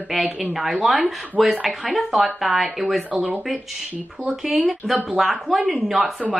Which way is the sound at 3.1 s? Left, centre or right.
Right.